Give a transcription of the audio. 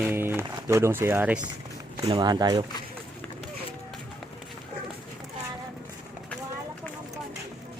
Dodong si Aris. Sinamahan tayo. Wala ko ng.